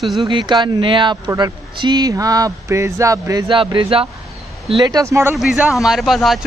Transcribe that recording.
Suzuki का नया product, जी हाँ, Brezza Brezza Brezza latest model Brezza हमारे पास आ चुका।